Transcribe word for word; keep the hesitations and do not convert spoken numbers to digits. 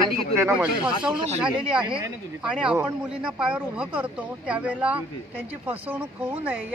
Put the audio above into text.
फसवणूक झालेली आहे आणि आपण मुलींना पायावर उभं करतो त्यावेळेला त्यांची फसवणूक होऊ नये.